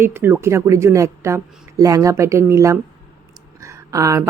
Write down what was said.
লক্ষ্মী ঠাকুরের জন্য একটা লেহেঙ্গা প্যাটার্ন নিলাম। আর।